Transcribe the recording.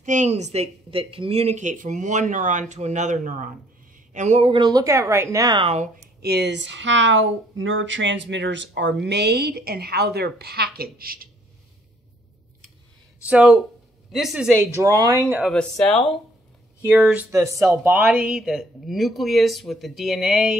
Things that communicate from one neuron to another neuron. And what we're going to look at right now is how neurotransmitters are made and how they're packaged. So this is a drawing of a cell. Here's the cell body, the nucleus with the DNA.